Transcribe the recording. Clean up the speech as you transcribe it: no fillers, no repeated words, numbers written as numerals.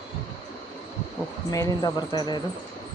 ಓಹ್, ಮೇಲಿಂದ ಬರ್ತಾ ಇದೆ ಇದು.